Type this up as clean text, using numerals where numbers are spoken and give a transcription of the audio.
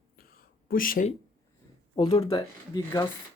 Bu şey olur da bir gaz.